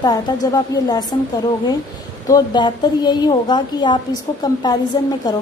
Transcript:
बताया था, जब आप ये लेसन करोगे तो बेहतर यही होगा कि आप इसको कंपैरिजन में करो।